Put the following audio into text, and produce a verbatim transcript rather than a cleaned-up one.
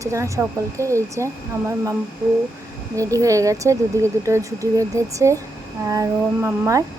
সকলকে। এই যে আমার মাম্পু রেডি হয়ে গেছে, দুদিকে দুটো ঝুঁটি বেঁধেছে, আর ও মাম্মার।